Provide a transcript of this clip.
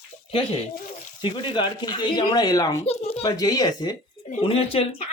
ঠিক আছে, security guard. কিন্তু এই যে আমরা এলাম বা যেই আসে, উনি হচ্ছেন।